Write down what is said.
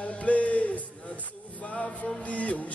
Place not so far from the ocean.